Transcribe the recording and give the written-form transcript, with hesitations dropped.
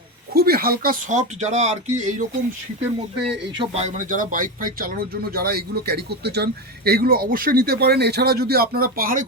খুবই হালকা সফট। যারা আর কি এইরকম শীতের মধ্যে এইসব মানে যারা বাইক ফাইক চালানোর জন্য যারা এগুলো ক্যারি করতে চান, এইগুলো অবশ্যই নিতে পারেন। এছাড়া যদি আপনারা পাহাড়ে